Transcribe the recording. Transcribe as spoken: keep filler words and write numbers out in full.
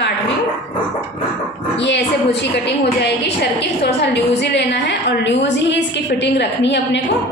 काट रही हूँ। ये ऐसे भुज की कटिंग हो जाएगी। शर्की थोड़ा सा लूज ही लेना है और लूज ही इसकी फिटिंग रखनी है अपने को।